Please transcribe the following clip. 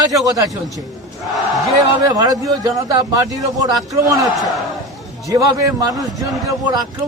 অরাজকতা চলছে, যেভাবে ভারতীয় জনতা পার্টির ওপর আক্রমণ হচ্ছে, যেভাবে মানুষজনকে ওপর আক্রমণ।